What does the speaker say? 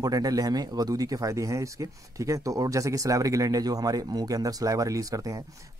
Important है, लहमे गदूदी के फायदे हैं इसके, ठीक है। तो और जैसे कि सलाइवरी ग्लैंड है जो हमारे मुंह के अंदर सलाइवा रिलीज करते हैं।